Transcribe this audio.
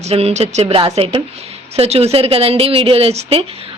నుంచి వచ్చే brass item. So చూసారు కదండి, వీడియో నచ్చితే.